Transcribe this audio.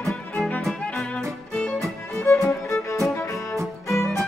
(no speech)